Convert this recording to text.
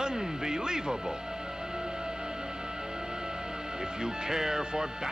Unbelievable. If you care for